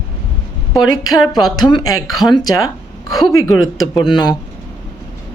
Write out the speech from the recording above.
পরীক্ষার প্রথম 1 ঘন্টা খুবই গুরুত্বপূর্ণ।